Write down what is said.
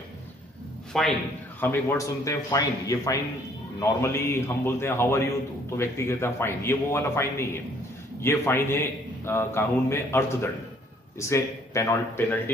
Fine, हम एक word सुनते हैं फाइन। ये फाइन नॉर्मली हम बोलते हैं how are you, तो व्यक्ति कहता है फाइन। ये वो वाला फाइन नहीं है, ये फाइन है कानून में अर्थदंड, इसे पेनल्टी।